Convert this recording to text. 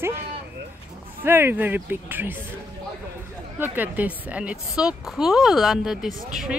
See? Very, very big trees. Look at this, and it's so cool under this tree.